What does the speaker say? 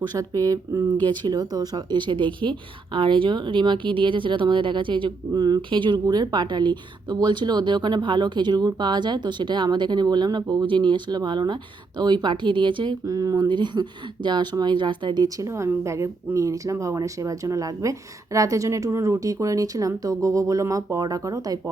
প্রসাদ পেয়ে গেছিলো, তো এসে দেখি। আর এই যে রিমা কী দিয়েছে সেটা তোমাদের দেখাচ্ছে, এই যে খেজুর গুড়ের পাটালি। তো বলছিল ওদের ওখানে ভালো খেজুর গুড় পাওয়া যায়, তো সেটাই আমাদের এখানে বললাম না প্রভুজি নিয়ে এসেছিলো ভালো নয়, তো ওই পাঠিয়ে দিয়েছে। মন্দিরে যাওয়ার সময় রাস্তায় দিচ্ছিলো, আমি ব্যাগে নিয়ে নিয়েছিলাম, ভগবানের সেবার জন্য লাগবে। রাতের জন্য একটু রুটি করে নিয়েছিলাম, তো গোগো বললো মা পরোটা করো, তাই।